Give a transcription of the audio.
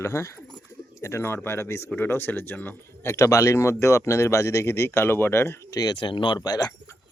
হ্যাঁ, এটা নর পায়রা বিস্কুট, ওটাও সেলের জন্য। একটা বালির মধ্যেও আপনাদের বাজি দেখিয়ে দিই, কালো বর্ডার, ঠিক আছে, নর পায়রা।